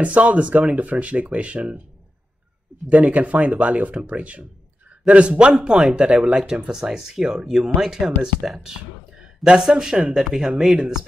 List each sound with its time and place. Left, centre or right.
0.0 s speech: right
2.9 s speech: right; by 11.1 s centre